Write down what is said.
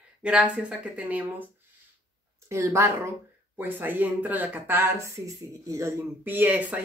Gracias a que tenemos el barro, pues ahí entra la catarsis y la limpieza.